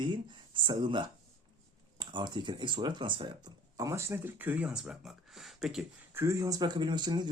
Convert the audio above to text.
Sağına artı iken eksi olarak transfer yaptım. Amaç nedir? Q'yu yalnız bırakmak. Peki Q'yu yalnız bırakabilmek için ne